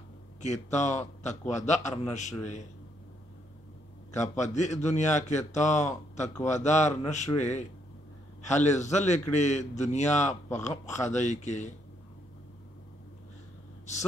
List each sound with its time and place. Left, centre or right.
0.4 s a man's voice: left
4.6 s a man's voice: left